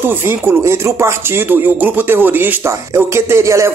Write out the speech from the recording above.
Vínculo entre o partido e o grupo terrorista é o que teria levado